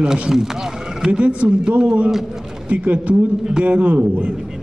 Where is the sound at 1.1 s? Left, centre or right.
Right.